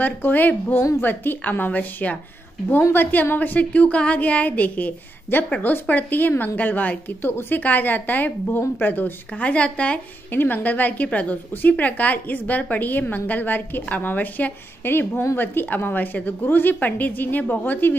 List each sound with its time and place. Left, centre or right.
0.0 s a woman's voice: left
10.3 s a woman's voice: left